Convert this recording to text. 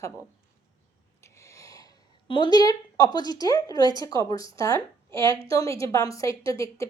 দেখাবো। মন্দিরের অপোজিটে রয়েছে কবরস্থান। একদম এই যে বাম সাইডটা দেখতে।